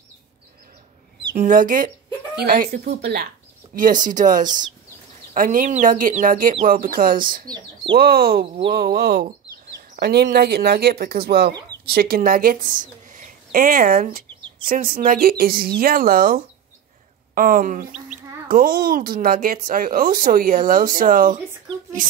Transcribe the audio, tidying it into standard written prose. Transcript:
Nugget. He likes to poop a lot. Yes, he does. I named Nugget Nugget, well, because... Whoa, whoa, whoa. I named Nugget Nugget because, well, chicken nuggets. And since Nugget is yellow, gold nuggets are also yellow, so you